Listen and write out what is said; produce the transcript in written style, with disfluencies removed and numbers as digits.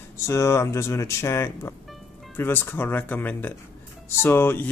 So I'm just going to check previous call recommended. So.